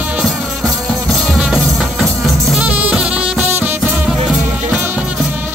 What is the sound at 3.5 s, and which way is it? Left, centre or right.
Music, right.